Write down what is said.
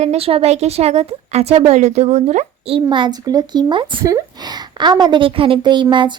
সবাইকে স্বাগত। আচ্ছা বলো তো বন্ধুরা, এই মাছগুলো কি মাছ? আমাদের এখানে তো এই মাছ।